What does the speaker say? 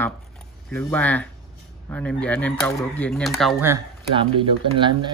Lưỡi ba. Anh em về anh em câu được gì anh em câu ha, làm gì được anh làm.